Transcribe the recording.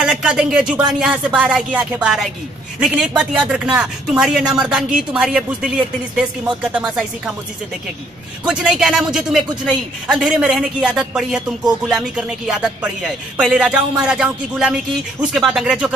लटका देंगे, जुबान यहाँ से बाहर आएगी, आंखें बाहर आएगी। लेकिन एक बात याद रखना, तुम्हारी ये नामर्दानगी, तुम्हारी ये बुजदिली एक दिन इस देश की मौत का तमाशा इसी खामोशी से देखेगी। कुछ नहीं कहना मुझे तुम्हें, कुछ नहीं। अंधेरे में रहने की आदत पड़ी है तुमको, गुलामी करने की आदत पड़ी है। पहले राजाओं महाराजाओं की गुलामी की, उसके बाद अंग्रेजों।